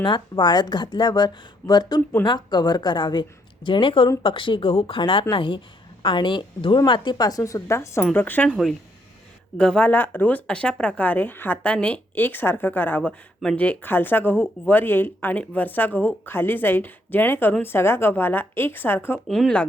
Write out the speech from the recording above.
उन्हात वाळत घातल्यावर वरतून पुन्हा कव्हर करावे, जेणेकरून पक्षी गहू खाणार नाही आणि धूळ मातीपासून सुद्धा संरक्षण होईल. गव्हाला रोज अशा प्रकारे हाताने एकसारखं करावं, म्हणजे खालचा गहू वर येईल आणि वरचा गहू खाली जाईल, जेणेकरून सगळ्या गव्हाला एकसारखं ऊन लागेल.